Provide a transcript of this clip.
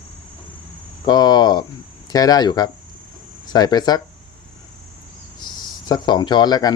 ก็ใช้ได้อยู่ครับ ใส่ไปสัก2ช้อนแล้วกัน